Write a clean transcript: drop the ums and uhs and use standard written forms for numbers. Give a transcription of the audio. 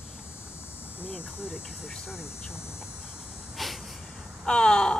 Me included, because they're starting to choke me.